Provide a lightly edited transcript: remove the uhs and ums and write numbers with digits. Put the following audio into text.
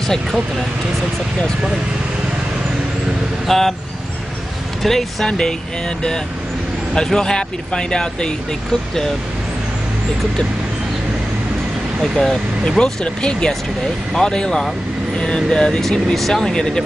Like coconut. It tastes like something else. Today's Sunday, and I was real happy to find out they roasted a pig yesterday all day long, and they seem to be selling it at different.